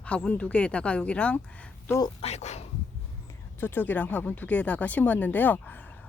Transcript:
화분 두 개에다가 여기랑 또 아이고 저쪽이랑 화분 두 개에다가 심었는데요.